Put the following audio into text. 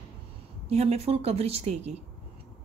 ये हमें full coverage देगी।